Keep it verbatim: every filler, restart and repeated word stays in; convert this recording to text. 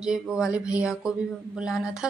मुझे वो वाले भैया को भी बुलाना था।